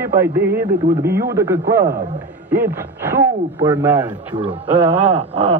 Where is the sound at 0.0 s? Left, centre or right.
Centre.